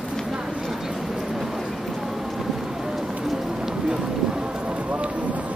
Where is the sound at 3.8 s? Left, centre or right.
Right.